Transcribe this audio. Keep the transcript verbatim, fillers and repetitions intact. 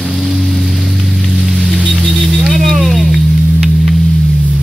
Bravo!